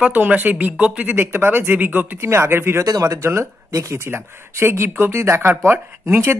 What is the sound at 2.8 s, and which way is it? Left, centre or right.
Speech, right.